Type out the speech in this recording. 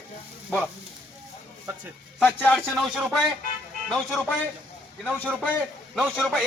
बोला. 700, 800, 900 रुपये, 900 रुपये, 900 रुपये, 900 रुपये.